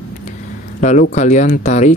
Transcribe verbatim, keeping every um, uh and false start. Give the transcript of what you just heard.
Lalu kalian tarik.